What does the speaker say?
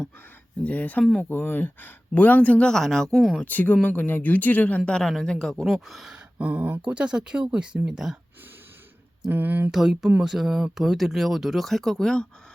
이제 삽목을 모양 생각 안 하고 지금은 그냥 유지를 한다라는 생각으로 꽂아서 키우고 있습니다. 더 이쁜 모습 보여드리려고 노력할 거고요.